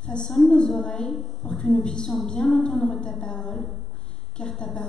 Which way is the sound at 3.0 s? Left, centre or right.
Left.